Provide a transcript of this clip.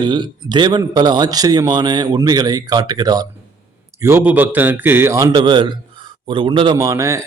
தேவன் பல ஆச்சரியமான உண்மைகளை காட்டுகிறார். யோபு பக்தனுக்கு ஆண்டவர் ஒரு உன்னதமான